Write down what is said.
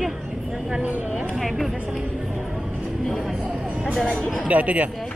Yang honey ya. Nah, udah sering. Ada lagi? Udah itu aja.